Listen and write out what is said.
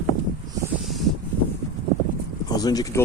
Az önceki